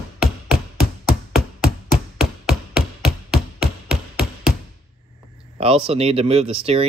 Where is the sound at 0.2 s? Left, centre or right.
Centre.